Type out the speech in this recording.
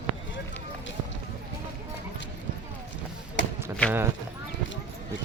आता.